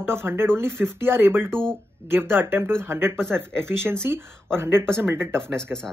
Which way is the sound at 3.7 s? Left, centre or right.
Right.